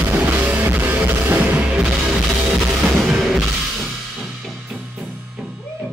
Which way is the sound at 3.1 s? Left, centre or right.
Centre.